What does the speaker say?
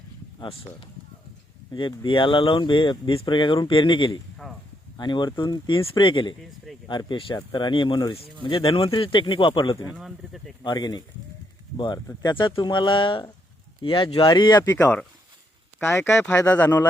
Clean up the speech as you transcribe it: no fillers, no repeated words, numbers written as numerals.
असं म्हणजे बियाला लावून बीज प्रक्रिया करून पेरणी केली आणि वरतून तीन स्प्रे केले. तीन स्प्रे केले. RPS 76 आणि एमोनोरिस, म्हणजे धन्वंतरीची टेक्निक वापरलं तुम्ही. धन्वंतरीचं टेक्निक. ऑर्गेनिक. बरं, तर त्याचा तुम्हाला या ज्वारी या पिकावर काय काय फायदा जाणवला?